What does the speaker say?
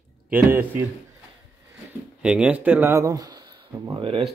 Quiere decir, en este lado, vamos a ver esto.